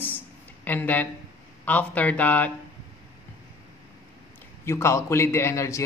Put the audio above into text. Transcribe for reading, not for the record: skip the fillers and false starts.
And then after that, you calculate the energy